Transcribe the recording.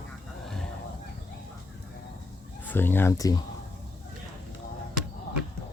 สวยงามจริง